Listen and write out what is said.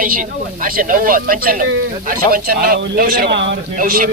80, 890, 95, 895, 900 रुपये, 900.